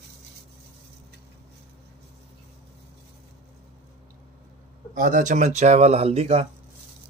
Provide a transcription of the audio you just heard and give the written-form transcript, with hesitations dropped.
आधा चम्मच चाय वाला हल्दी का।